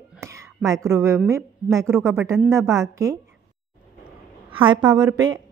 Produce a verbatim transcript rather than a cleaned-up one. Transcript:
Microwave में micro का button दबा के हाई पावर पे।